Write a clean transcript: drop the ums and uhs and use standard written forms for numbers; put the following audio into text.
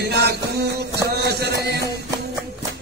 Aku.